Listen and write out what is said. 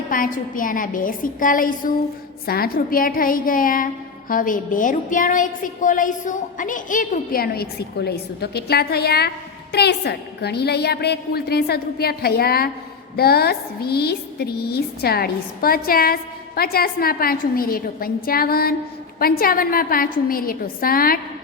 5 રૂપિયાના બે સિક્કા લઈશું, 60 રૂપિયા થઈ ગયા. હવે 2 રૂપિયાનો એક સિક્કો લઈશું અને 1 રૂપિયાનો એક સિક્કો લઈશું, તો કેટલા થયા? 63. ગણી લઈએ આપણે, કુલ 63 રૂપિયા થયા. 10, 20, 30, 40, 50. 50માં 5 ઉમેરીએ તો 55, 55માં 5 ઉમેરીએ તો 60.